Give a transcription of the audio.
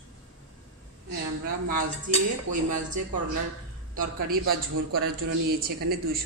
হ্যাঁ, আমরা মাছ দিয়ে, কই মাছ দিয়ে করলার তরকারি বা ঝোল করার জন্য নিয়েছি এখানে 200।